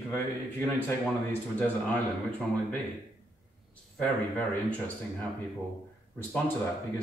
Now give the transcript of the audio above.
If you can only take one of these to a desert island, which one will it be? It's very, very interesting how people respond to that, because